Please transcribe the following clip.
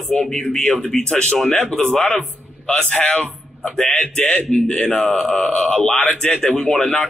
Won't even be able to be touched on that because a lot of us have a bad debt and a lot of debt that we want to knock.